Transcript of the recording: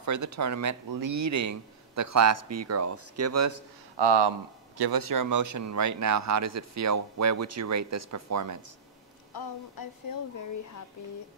For the tournament, leading the Class B girls. Give us your emotion right now. How does it feel? Where would you rate this performance? I feel very happy.